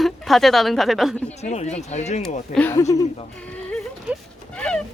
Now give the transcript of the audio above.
다재다능, 다재다능. 채널 이름 잘 지은 것 같아요. 안심입니다.